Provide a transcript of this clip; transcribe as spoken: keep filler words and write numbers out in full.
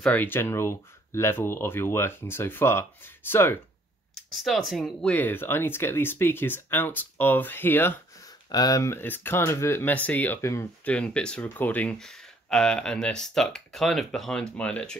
Very general level of your working so far. So starting with, I need to get these speakers out of here. Um, it's kind of a bit messy. I've been doing bits of recording uh, and they're stuck kind of behind my electric